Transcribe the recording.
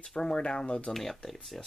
Firmware downloads on the updates. Yes.